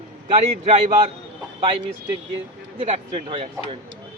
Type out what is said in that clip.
গাড়ির driver by mistake গিয়ে যেটা অ্যাক্সিডেন্ট হয়, অ্যাক্সিডেন্ট।